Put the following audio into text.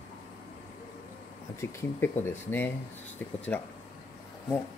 あっち金ペコですね。そしてこちらも。